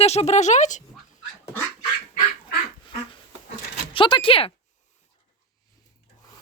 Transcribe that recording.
Будеш ображать? Що таке?